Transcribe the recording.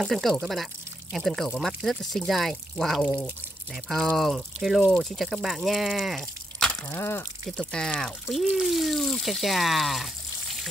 Em cần cẩu các bạn ạ. Em cần cẩu có mắt rất là xinh dai. Wow, đẹp không? Hello, xin chào các bạn nha. Đó, tiếp tục nào. Cha cha.